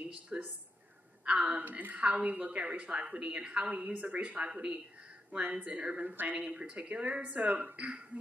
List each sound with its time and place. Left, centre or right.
0.3 s a woman's voice: right
6.0 s speech: right
6.3 s a woman's voice: right